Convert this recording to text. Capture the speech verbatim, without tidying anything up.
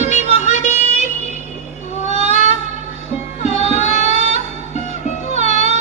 তুমি মহাদেব। আহ, আহ, আহ।